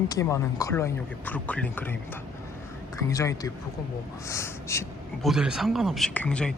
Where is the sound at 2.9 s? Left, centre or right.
Centre.